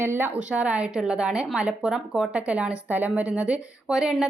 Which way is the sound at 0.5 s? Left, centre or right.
Right.